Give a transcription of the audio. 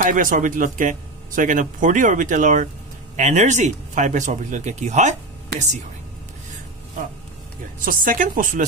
5s অৰবিটেলতকৈ। চ' সেইকাৰণে 4d অৰবিটেলৰ energy 5s অৰবিটেলতকৈ কি হয়? বেছি হয়। চ' ছেকেণ্ড পষ্টুলেশ্যন।